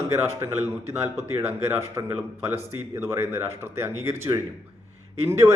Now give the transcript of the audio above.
അംഗരാഷ്ട്രങ്ങളിൽ 147 അംഗരാഷ്ട്രങ്ങളും ഫലസ്തീൻ എന്ന് പറയുന്ന രാഷ്ട്രത്തെ അംഗീകരിച്ചു കഴിഞ്ഞു. ഇന്ത്യ.